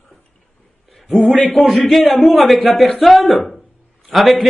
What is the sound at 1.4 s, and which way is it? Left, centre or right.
Speech, centre.